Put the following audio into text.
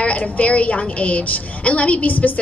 At a very young age. And let me be specific.